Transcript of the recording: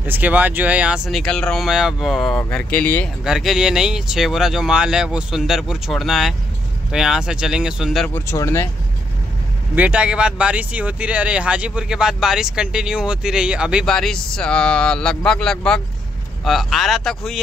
इसके बाद जो है यहाँ से निकल रहा हूँ मैं अब घर के लिए। घर के लिए नहीं, 6 बोरा जो माल है वो सुंदरपुर छोड़ना है, तो यहाँ से चलेंगे सुंदरपुर छोड़ने। बेटा के बाद बारिश ही होती रही, अरे हाजीपुर के बाद बारिश कंटिन्यू होती रही। अभी बारिश लगभग आरा तक हुई।